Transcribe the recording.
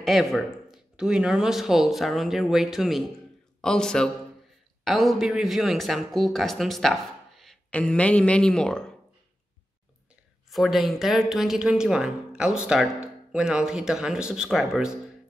Ever. Two enormous hauls are on their way to me. Also, I will be reviewing some cool custom stuff, and many, many more. For the entire 2021, I will start when I'll hit 100 subscribers.